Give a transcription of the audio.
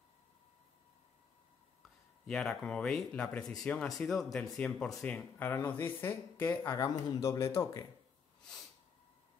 Y ahora, como veis, la precisión ha sido del 100%. Ahora nos dice que hagamos un doble toque.